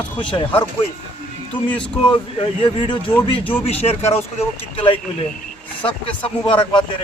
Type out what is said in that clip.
खुश है हर कोई। तुम इसको ये वीडियो जो भी शेयर करा, उसको देखो कितने लाइक मिले, सबके सब मुबारकबाद दे रहे।